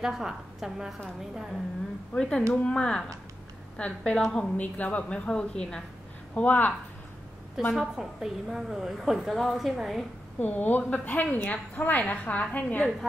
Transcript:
อะค่ะจำราคาไม่ได้ เฮ้ยแต่นุ่มมากอะแต่ไปลองของ NYX แล้วแบบไม่ค่อยโอเคนะ เพราะว่า จะชอบของตีมากเลย ขนกระรอกใช่ไหม โหแบบแท่งอย่างเงี้ยเท่าไหร่นะคะ แท่งเนี้ย 1,000